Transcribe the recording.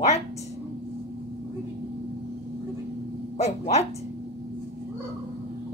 What? Wait, what?